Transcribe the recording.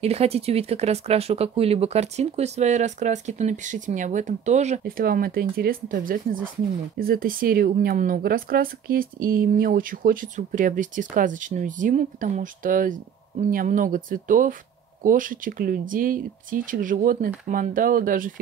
Или хотите увидеть, как раскрашу какую-либо картинку из своей раскраски, то напишите мне об этом тоже. Если вам это интересно, то обязательно засниму. Из этой серии у меня много раскрасок есть, и мне очень хочется приобрести сказочную зиму, потому что у меня много цветов, кошечек, людей, птичек, животных, мандала, даже.